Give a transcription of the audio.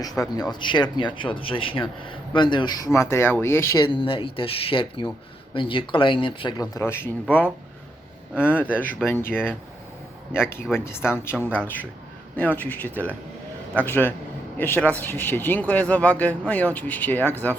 Już pewnie od sierpnia czy od września będę już materiały jesienne i też w sierpniu będzie kolejny przegląd roślin, bo też będzie jaki będzie stan ciąg dalszy. No i oczywiście tyle. Także jeszcze raz oczywiście dziękuję za uwagę. No i oczywiście jak zawsze.